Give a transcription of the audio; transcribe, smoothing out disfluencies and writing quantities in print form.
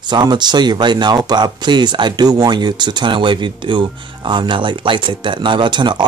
So I'm gonna show you right now, but please, I do warn you to turn away if you do not like lights like that. Now if I turn it